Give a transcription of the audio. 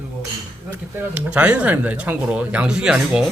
이렇게 떼가지고 자연산입니다. 참고로 양식이 아니고.